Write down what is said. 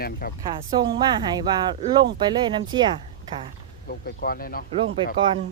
ม่นครับ ค่ะส่งมาให้ว่าลงไปเลยน้ำเชี่ยค่ะ ลงไปก่อนเลยเนาะ ลงไปก่อน